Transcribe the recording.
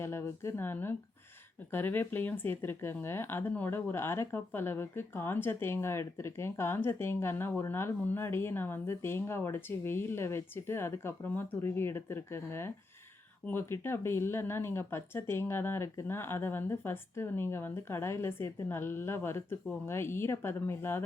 அளவுக்கு நான் கருவேப்பிலையும் சேர்த்துருக்கேங்க. அதனோட ஒரு அரை கப் அளவுக்கு காஞ்ச தேங்காய் எடுத்திருக்கேன். காஞ்ச தேங்காய்னா ஒரு நாள் முன்னாடியே நான் வந்து தேங்காய் உடச்சி வெயிலில் வச்சுட்டு அதுக்கப்புறமா துருவி எடுத்திருக்கேங்க. உங்கள்கிட்ட அப்படி இல்லைன்னா நீங்கள் பச்சை தேங்காய் தான் இருக்குன்னா அதை வந்து ஃபஸ்ட்டு நீங்கள் வந்து கடாயில் சேர்த்து நல்லா வறுத்துக்கோங்க. ஈரப்பதம் இல்லாத.